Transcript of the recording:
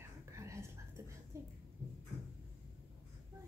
Our crowd has left the building.